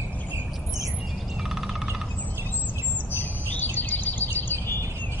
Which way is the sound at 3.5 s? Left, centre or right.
Left.